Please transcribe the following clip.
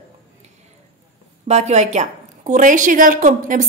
ബാക്കി വായിക്കാം. ഖുറൈശികൾക്കും നബി